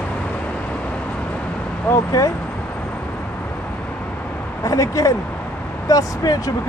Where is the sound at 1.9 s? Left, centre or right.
Left.